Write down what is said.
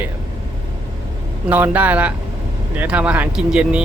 นอนได้ละ เดี๋ยวทำอาหารกินเย็นนี้